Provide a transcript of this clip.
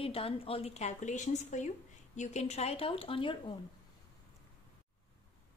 Done all the calculations for you. You can try it out on your own.